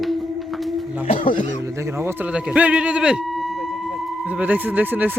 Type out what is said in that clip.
দেখেন অবস্থাটা দেখেন। দেখছেন দেখছেন দেখছেন।